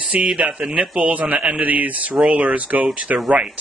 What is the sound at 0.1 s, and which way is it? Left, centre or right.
Speech, right.